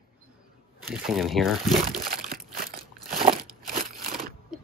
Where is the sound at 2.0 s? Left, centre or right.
Right.